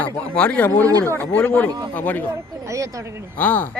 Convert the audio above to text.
പാടിക്കോ, അപ്പോൾ കൂടും, അപ്പോൾ കൂടും. ആ, പാടിക്കോ. ആ.